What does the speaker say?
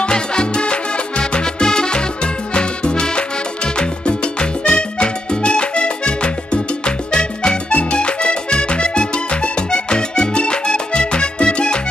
Promesa.